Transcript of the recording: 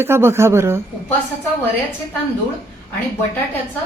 का बघा बरं. उपासाचा वऱ्याचे तांदूळ आणि बटाट्याचा.